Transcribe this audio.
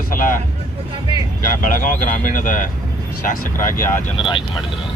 ಸಲ ಬೆಳಗಾವಿ ಗ್ರಾಮೀಣದ ಶಾಸಕರಾಗಿ ಆ ಜನರು ಆಯ್ಕೆ ಮಾಡಿದರು.